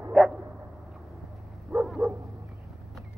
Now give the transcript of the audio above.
(no speech)